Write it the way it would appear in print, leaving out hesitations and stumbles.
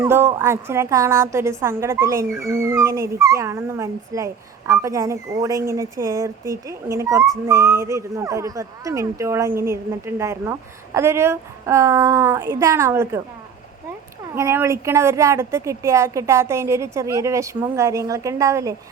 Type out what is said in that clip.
എന്തോ അച്ഛനെ കാണാത്തൊരു സങ്കടത്തിൽ ഇങ്ങനെ ഇരിക്കുകയാണെന്ന് മനസ്സിലായി. അപ്പോൾ ഞാൻ കൂടെ ഇങ്ങനെ ചേർത്തിട്ട് ഇങ്ങനെ കുറച്ച് നേരം ഇരുന്നു കേട്ടോ. ഒരു 10 മിനിറ്റോളം ഇങ്ങനെ ഇരുന്നിട്ടുണ്ടായിരുന്നു. അതൊരു ഇതാണ് അവൾക്ക്. ഇങ്ങനെ വിളിക്കണവരുടെ അടുത്ത് കിട്ടാത്തതിന്റെ ഒരു ചെറിയൊരു വിഷമവും കാര്യങ്ങളൊക്കെ ഉണ്ടാവില്ലേ.